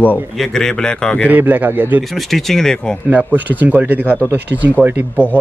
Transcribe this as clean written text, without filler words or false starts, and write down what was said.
ये grey black आ गया, grey black आ गया। जो इसमें स्टिचिंग देखो, मैं आपको स्टिचिंग क्वालिटी दिखाता हूँ, तो स्टिचिंग क्वालिटी बहुत।